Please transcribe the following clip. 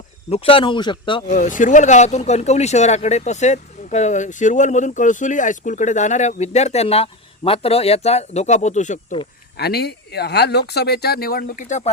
नुकसान होऊ शकतं. शिरवल गावातून कणकवली शहराकडे तसेच शिरवलमधून कळसुली हायस्कूलकडे जाणाऱ्या विद्यार्थ्यांना मात्र याचा धोका पोचू शकतो. आणि हा लोकसभेच्या निवडणुकीच्या.